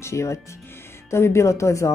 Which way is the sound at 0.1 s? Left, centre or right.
Left.